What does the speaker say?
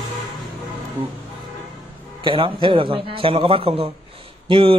Kệ nó, thế là được rồi, xem nó có vắt không thôi. Như.